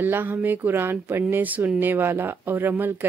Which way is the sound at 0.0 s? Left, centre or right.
Right.